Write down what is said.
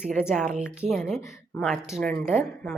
മിക്സിയുടെ ജാറിലേക്ക് ഞാൻ മാറ്റുന്നുണ്ട്.